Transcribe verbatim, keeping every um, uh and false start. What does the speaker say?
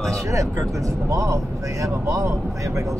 They should have Kirkland's in the mall. If they have a mall, everybody goes.